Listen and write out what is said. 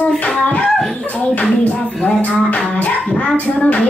Star, B-A-B, that's what I are. My career.